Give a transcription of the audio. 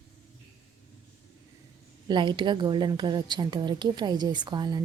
లైట్గా golden colour వచ్చేంత వరకు ఫ్రై చేసుకోవాలండి.